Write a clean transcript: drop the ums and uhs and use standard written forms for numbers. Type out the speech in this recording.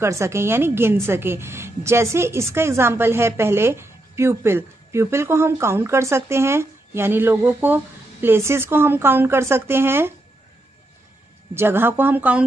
कर सकें, यानी गिन सकें। जैसे इसका एग्जाम्पल है पहले प्यूपिल। प्यूपिल को हम काउंट कर सकते हैं, यानी लोगों को, प्लेसेस को हम काउंट कर सकते हैं, जगह को हम काउंट।